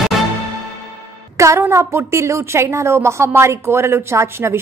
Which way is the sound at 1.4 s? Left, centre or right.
Right.